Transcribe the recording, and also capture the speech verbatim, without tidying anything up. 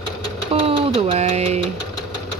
All the way.